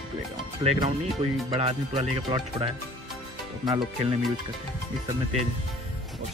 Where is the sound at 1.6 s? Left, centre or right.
Centre.